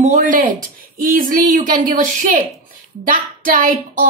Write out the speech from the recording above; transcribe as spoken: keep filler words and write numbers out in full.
Mold it. Easily you can give a shape. That type of